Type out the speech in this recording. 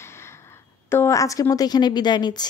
তো আজকের মতো এখানে বিদায় নিচ্ছি।